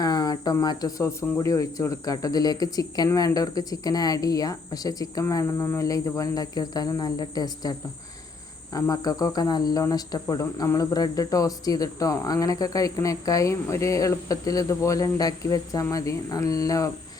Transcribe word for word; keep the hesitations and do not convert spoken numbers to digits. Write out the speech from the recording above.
Tomato സോസും കൂടി ഒഴിച്ച് കൊടുക്കുക കേട്ടോ. ഇതിലേക്ക് ചിക്കൻ വേണ്ടവർക്ക് ചിക്കൻ ആഡ് ചെയ്യുക. പക്ഷേ ചിക്കൻ വേണമെന്നൊന്നുമില്ല, ഇതുപോലെ ഉണ്ടാക്കിയെടുത്താലും നല്ല ടേസ്റ്റ് കേട്ടോ. മക്കൾക്കൊക്കെ നല്ലോണം ഇഷ്ടപ്പെടും. നമ്മൾ ബ്രെഡ് ടോസ്റ്റ് ചെയ്തിട്ടോ അങ്ങനെയൊക്കെ കഴിക്കണേക്കായും ഒരു എളുപ്പത്തിൽ ഇതുപോലെ ഉണ്ടാക്കി വെച്ചാൽ മതി. നല്ല.